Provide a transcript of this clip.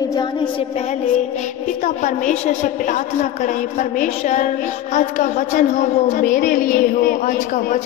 जाने से पहले पिता परमेश्वर से प्रार्थना करें, परमेश्वर आज का वचन हो वो मेरे लिए हो, आज का वचन।